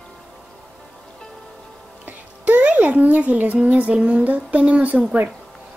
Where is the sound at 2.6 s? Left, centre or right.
Right.